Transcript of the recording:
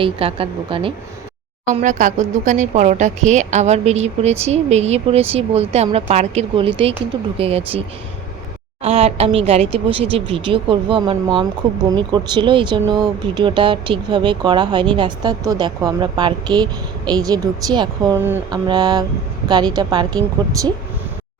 এই কাকার দোকানে। আমরা কাকুর দোকানের পরোটা খেয়ে আবার বেরিয়ে পড়েছি। বেরিয়ে পড়েছি বলতে আমরা পার্কের গলিতেই কিন্তু ঢুকে গেছি। আর আমি গাড়িতে বসে যে ভিডিও করব, আমার মম খুব বমি করছিল, এই জন্য ভিডিওটা ঠিকভাবে করা হয়নি রাস্তা। তো দেখো আমরা পার্কে এই যে ঢুকছি, এখন আমরা গাড়িটা পার্কিং করছি।